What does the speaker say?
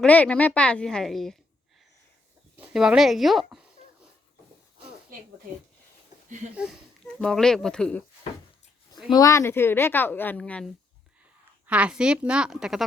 เลขนะแม่ป้าสิให้อีก สิบอกเลขอยู่ เลขบ่ถือ บอกเลขบ่ถือ เมื่อวานนี่ถือได้เก้าอันงาน50เนาะแต่ก็ต้อง